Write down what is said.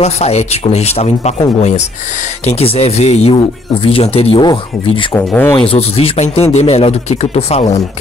Lafaiete, quando a gente estava indo para Congonhas. Quem quiser ver aí o vídeo anterior, o vídeo de Congonhas, outros vídeos, para entender melhor do que eu tô falando.